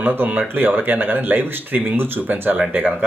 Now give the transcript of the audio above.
ఉన్నట్లు ఎవరికైనా కానీ లైవ్ స్ట్రీమింగ్ చూపించాలంటే కనుక.